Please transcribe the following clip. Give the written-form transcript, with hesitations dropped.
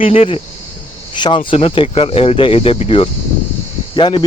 Şansını tekrar elde edebiliyor. Yani.